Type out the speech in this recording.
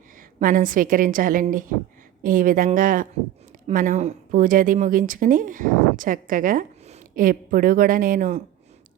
మనం స్వీకరించాలండి. ఈ విధంగా మనం పూజ అది ముగించుకుని చక్కగా ఎప్పుడూ కూడా నేను.